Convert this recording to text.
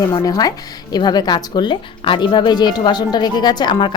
মনে হয় এভাবে কাজ করলে। আর এভাবে যে এঁঠো বাসনটা রেখে গেছে আমার।